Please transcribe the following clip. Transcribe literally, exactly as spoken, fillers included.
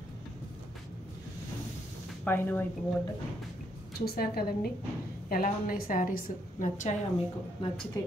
పైన వైపు బోర్డర్. చూశారు కదండి, ఎలా ఉన్నాయి శారీస్? నచ్చాయా మీకు? నచ్చితే.